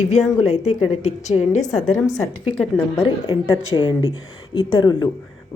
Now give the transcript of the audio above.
దివ్యాంగులైతే ఇక్కడ టిక్ చేయండి. సదరం certificate number enter చేయండి. ఇతరులు.